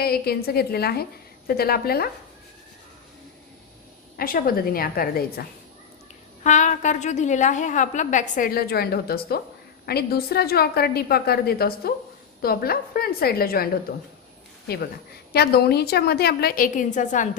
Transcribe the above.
1 inch घेतलेला आहे, तर त्याला आपल्याला अशा पद्धतीने आकार द्यायचा. हा आकार जो दिलेला आहे हा आपला बॅक साईडला जॉईंट होत असतो आणि दुसरा जो आकार डीप आकार देत असतो तो आपला फ्रंट साईडला जॉईंट होतो. हे बघा, या दोन्हीच्या मध्ये आपलं 1 इंचाचा अंतर.